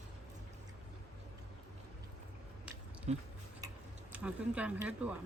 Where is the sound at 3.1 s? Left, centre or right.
Right.